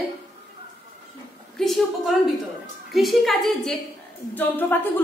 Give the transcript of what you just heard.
কৃষি উপকরণ বিতরণ। কৃষিকাজে যে যন্ত্রপাতিগুলো।